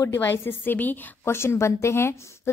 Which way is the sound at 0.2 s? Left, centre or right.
Left.